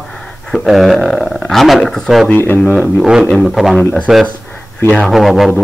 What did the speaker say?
عمل اقتصادي انه بيقول انه طبعا الأساس فيها هو برضو.